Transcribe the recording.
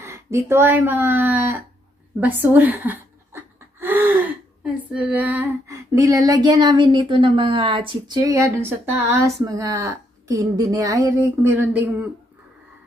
Dito ay mga basura. Basura. Nilalagyan namin nito ng mga chichirya dun sa taas, mga candy ni Eric. Meron ding